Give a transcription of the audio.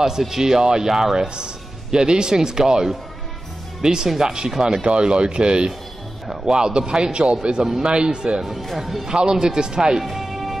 It's a GR Yaris. Yeah, these things go. These things actually kind of go low-key. Wow, the paint job is amazing. How long did this take?